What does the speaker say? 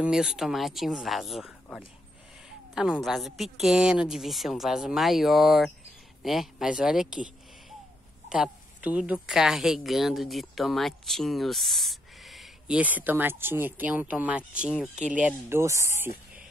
Meus tomates em vaso, olha. Tá num vaso pequeno, devia ser um vaso maior, né? Mas olha aqui, tá tudo carregando de tomatinhos. E esse tomatinho aqui é um tomatinho que ele é doce.